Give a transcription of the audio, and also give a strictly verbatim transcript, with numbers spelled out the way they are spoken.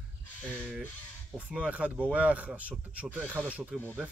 אופנוע אחד בורח, אחד השוטרים רודף.